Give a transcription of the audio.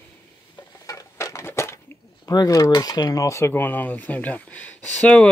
Regular Risk game also going on at the same time. So,